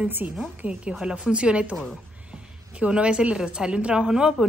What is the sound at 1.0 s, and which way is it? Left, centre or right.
A woman's voice, centre.